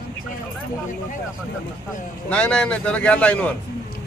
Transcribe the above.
नाही नाही नाही, त्याला घ्या लाईनवर.